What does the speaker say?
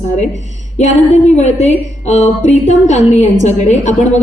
आहे. यानंतर मी वळते प्रीतम कांगणे यांच्याकडे. आपण.